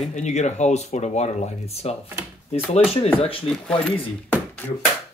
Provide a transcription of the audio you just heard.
And you get a hose for the water line itself. The installation is actually quite easy. You